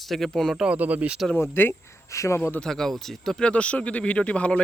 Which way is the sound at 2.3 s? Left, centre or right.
Left.